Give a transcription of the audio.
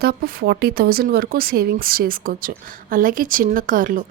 దాదాపు 40,000 వరకు సేవింగ్స్ చేసుకోవచ్చు. అలాగే చిన్న కార్లు.